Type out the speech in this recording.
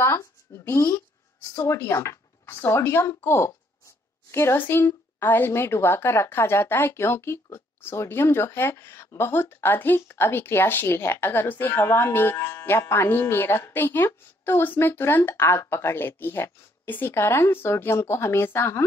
B, sodium. Sodium को kerosene oil में डुबाकर रखा जाता है क्योंकि सोडियम जो है बहुत अधिक अभिक्रियाशील है। अगर उसे हवा में या पानी में रखते हैं तो उसमें तुरंत आग पकड़ लेती है। इसी कारण सोडियम को हमेशा हम